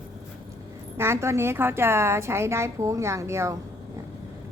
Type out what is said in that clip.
งานตัวนี้เขาจะใช้ได้โพ้งอย่างเดียว